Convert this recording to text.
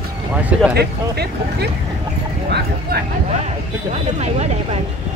Quá sức rồi. Quá mày quá đẹp rồi.